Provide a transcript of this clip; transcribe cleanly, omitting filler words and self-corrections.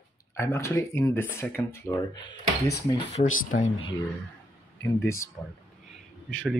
I'm actually in the second floor. This is my first time here in this part. Usually